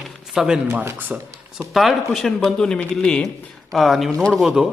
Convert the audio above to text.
7 marks. So third question ಬಂದು ನಿಮಗಿಲ್ಲಿ ನೀವು ನೋಡ್ಬೋದು.